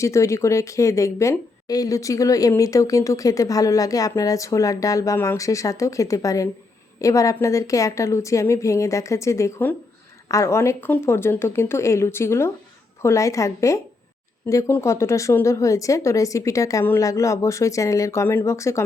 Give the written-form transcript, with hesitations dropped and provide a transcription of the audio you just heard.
তৈরি করে খেয়ে দেখবেন। এই লুচিগুলো এমনিতেও কিন্তু খেতে ভালো লাগে, আপনারা ছোলার ডাল বা মাংসের সাথেও খেতে পারেন। এবার আপনাদেরকে একটা লুচি আমি ভেঙে দেখাচ্ছি, দেখুন। আর অনেকক্ষণ পর্যন্ত কিন্তু এই লুচিগুলো ফোলাই থাকবে। দেখুন কতটা সুন্দর হয়েছে। তো রেসিপিটা কেমন লাগলো অবশ্যই চ্যানেলের কমেন্ট বক্সে।